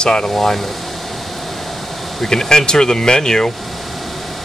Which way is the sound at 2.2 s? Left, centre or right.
Centre.